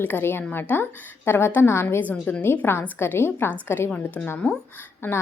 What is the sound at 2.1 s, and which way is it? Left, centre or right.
A woman's voice, centre.